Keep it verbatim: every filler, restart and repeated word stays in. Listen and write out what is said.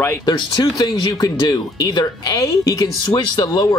Right? There's two things you can do. Either A, you can switch the lower